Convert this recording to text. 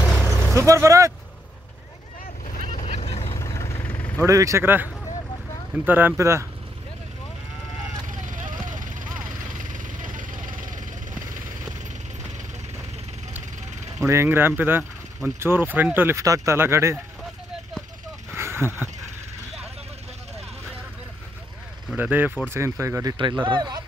Super Bharat. ನೋಡಿ ವೀಕ್ಷಕರ, ಇಂಥ ರ್ಯಾಂಪ್ ಇದೆ. ನೋಡಿ ಹೆಂಗ್ ರ್ಯಾಂಪ್ ಇದೆ. ಒಂಚೂರು ಫ್ರಂಟು ಲಿಫ್ಟ್ ಆಗ್ತಾ ಇಲ್ಲ ಗಾಡಿ. ನೋಡಿ ಅದೇ 475 ಗಾಡಿ ಟ್ರೈಲರು.